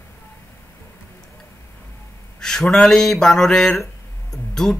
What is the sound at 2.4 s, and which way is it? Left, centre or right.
Speech, centre.